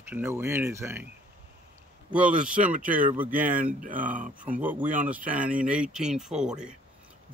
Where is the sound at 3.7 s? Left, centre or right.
Right.